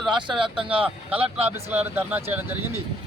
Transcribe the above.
రాష్ట్ర వ్యాప్తంగా కలెక్టర్ ఆఫీసుల ధర్నా చేయడం జరిగింది.